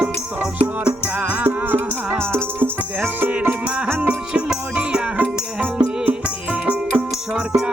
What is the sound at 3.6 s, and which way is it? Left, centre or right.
Music, centre.